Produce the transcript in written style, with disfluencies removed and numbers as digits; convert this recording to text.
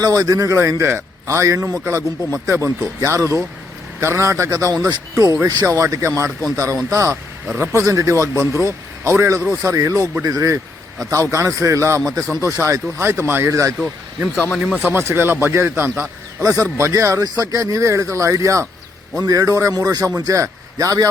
ಕೆಲವು ದಿನಗಳ ಹಿಂದೆ ಆ ಹೆಣ್ಣು ಮಕ್ಕಳ ಗುಂಪು ಮತ್ತೆ ಬಂತು. ಯಾರದು? ಕರ್ನಾಟಕದ ಒಂದಷ್ಟು ವೇಶ್ಯಾವಾಟಿಕೆ ಮಾಡ್ಕೊಂತಾರಂತ ರೆಪ್ರೆಸೆಂಟೇಟಿವ್ ಆಗಿ ಬಂದರು. ಅವ್ರು ಹೇಳಿದ್ರು, ಸರ್, ಎಲ್ಲಿ ಹೋಗ್ಬಿಟ್ಟಿದ್ರಿ, ತಾವು ಕಾಣಿಸ್ಲೇ ಇಲ್ಲ, ಮತ್ತೆ ಸಂತೋಷ ಆಯಿತು. ಆಯ್ತಮ್ಮ, ಹೇಳಿದಾಯ್ತು, ನಿಮ್ಮ ಸಮಸ್ಯೆಗಳೆಲ್ಲ ಬಗೆಹರಿತಾ ಅಂತ. ಅಲ್ಲ ಸರ್, ಬಗೆಹರಿಸೋಕ್ಕೆ ನೀವೇ ಹೇಳಿದ್ರಲ್ಲ ಐಡಿಯಾ ಒಂದು 2.5-3 ವರ್ಷ ಮುಂಚೆ ಯಾವ್ಯಾವ.